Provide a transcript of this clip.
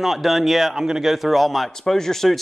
Not done yet. I'm going to go through all my exposure suits.